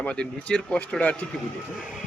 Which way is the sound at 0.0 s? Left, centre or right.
Left.